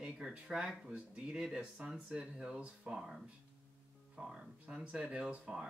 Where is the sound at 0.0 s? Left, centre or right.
Centre.